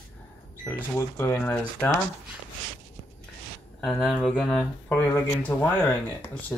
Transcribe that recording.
So just wood gluing those down. And then we're gonna probably look into wiring it, which